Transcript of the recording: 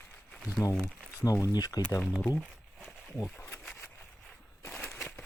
Знову ніжка йде в нору. Оп.